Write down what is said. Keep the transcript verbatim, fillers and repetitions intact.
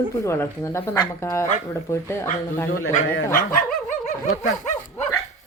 പുഴു വളർത്തുന്നുണ്ട്. അപ്പം നമുക്ക് ആ ഇവിടെ പോയിട്ട് അതൊന്ന് കണ്ടിട്ട് വരാം കേട്ടോ.